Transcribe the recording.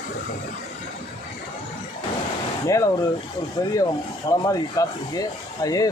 மேலே ஒரு பெரிய பழம் மாதிரி காய்ச்சிருக்கு. அது ஏ.